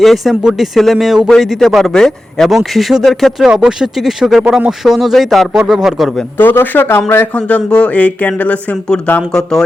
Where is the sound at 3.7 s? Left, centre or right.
Centre.